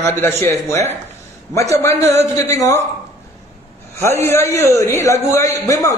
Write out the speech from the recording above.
Ada dah share semua eh. Macam mana kita tengok hari raya ni, lagu raya memang.